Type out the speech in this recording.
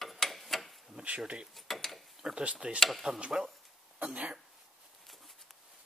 Make sure to replace the split pin as well in there.